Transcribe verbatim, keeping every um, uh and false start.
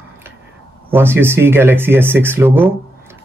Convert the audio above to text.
Once you see Galaxy S six logo,